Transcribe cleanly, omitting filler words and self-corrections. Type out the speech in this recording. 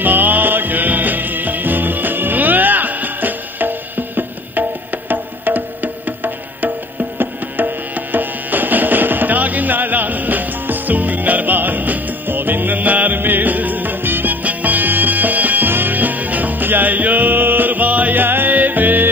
Magen. Ja! Dagen er lang, solen er varm, og vinden er mild. Jeg gjør hva jeg vil.